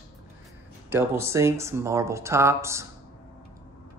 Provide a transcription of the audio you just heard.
Double sinks, marble tops.